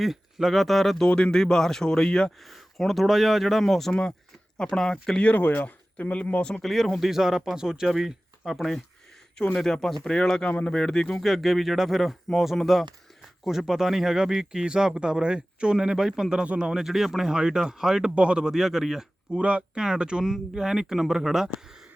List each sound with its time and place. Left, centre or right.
0.0 s speech: centre
1.0 s a man's voice: centre
2.4 s speech: centre
5.2 s speech: left
6.4 s speech: centre
6.7 s a man's voice: centre; by 10.8 s left
10.8 s speech: centre
11.2 s a man's voice: centre
16.4 s speech: centre
16.8 s a man's voice: centre
18.1 s a man's voice: right
19.4 s a man's voice: right